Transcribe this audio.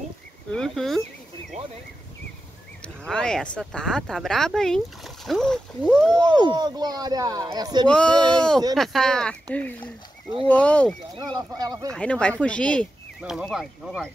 Uhum. Brigou, né? Ah, essa tá braba, hein? Ô, Glória! É CMC, CMC. Uou! Não, ela vem. Ai, não vai fugir. Não, não vai, não vai.